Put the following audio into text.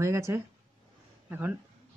হয়ে গেছে এখন।